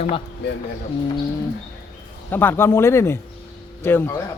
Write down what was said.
บ่ แม่นแม่นครับ สัมผัสก่อนหมู่เลยเด้นี่ เจิม เอาเลยครับ